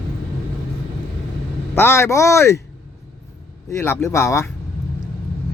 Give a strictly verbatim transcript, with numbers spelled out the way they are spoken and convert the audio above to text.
ไปบอย นี่หลับหรือเปล่าวะ